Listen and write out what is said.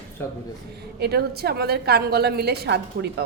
7 ভরি আছে। এটা হচ্ছে আমাদের কান গলা মিলে 7 ভরি পাবো।